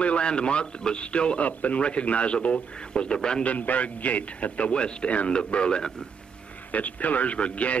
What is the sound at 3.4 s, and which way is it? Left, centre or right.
Speech, left.